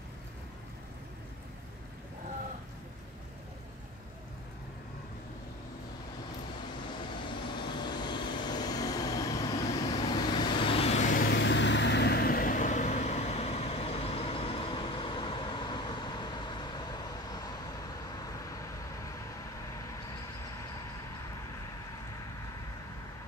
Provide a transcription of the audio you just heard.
(no speech)